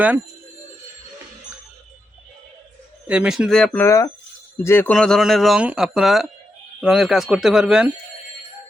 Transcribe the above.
এই মেশিন দিয়ে আপনারা যে কোনো ধরনের রং আপনারা রঙের কাজ করতে পারবেন।